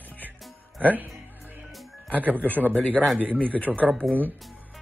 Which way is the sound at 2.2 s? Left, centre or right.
Right.